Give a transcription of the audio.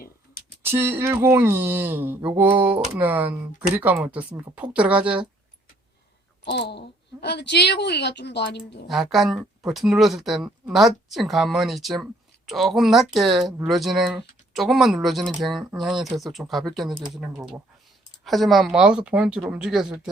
G102 요거는 그립감은 어떻습니까? 폭 들어가지? 어. 아, 근데 G102가 좀 더 안 힘들어. 약간 버튼 눌렀을 때 낮은 감은 있지만 조금 낮게 눌러지는, 조금만 눌러지는 경향이 돼서 좀 가볍게 느껴지는 거고. 하지만 마우스 포인트를 움직였을 때.